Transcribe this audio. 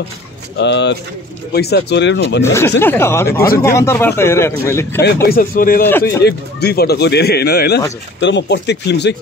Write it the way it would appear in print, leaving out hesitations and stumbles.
पैसा चोरेर भन्नुभयो। हजुरको अन्तर्वार्ता हेरेको थिएँ मैले। होइन, पैसा चोरेर चाहिँ एक दुई पटक हो, धेरै होइन होइन। तर म प्रत्येक फिल्म चाहिँ।